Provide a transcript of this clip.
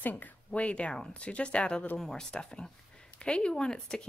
sink way down. So you just add a little more stuffing. Okay, you want it sticking.